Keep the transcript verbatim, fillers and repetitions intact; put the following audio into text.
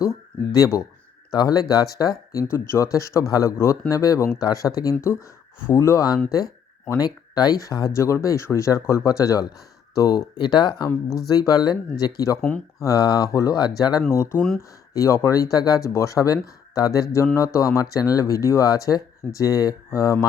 দেব, তাহলে গাছটা কিন্তু যথেষ্ট ভালো গ্রোথ নেবে এবং তার সাথে কিন্তু ফুলও আনতে অনেকটাই সাহায্য করবে এই সরিষার খোল পচা জল। তো এটা বুঝতেই পারলেন যে কীরকম হলো। আর যারা নতুন এই অপরাজিতা গাছ বসাবেন তাদের জন্য তো আমার চ্যানেলে ভিডিও আছে যে।